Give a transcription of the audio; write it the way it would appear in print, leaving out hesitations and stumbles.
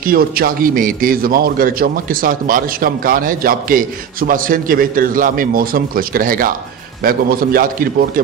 और चागी में तेज हवाओं और गरज चमक के साथ बारिश का इम्कान है, जबकि सुबह सिंध के बेहतर अज़ला में मौसम खुश्क रहेगा। महकमा मौसमियात की रिपोर्ट के।